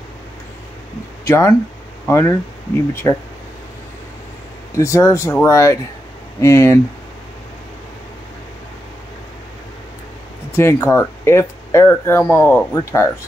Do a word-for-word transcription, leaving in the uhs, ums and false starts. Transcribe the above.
John Hunter Nemechek deserves a ride in the ten car if Aric Almirola retires.